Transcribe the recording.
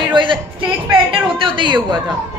रोई स्टेज पे एंटर होते होते ये हुआ था।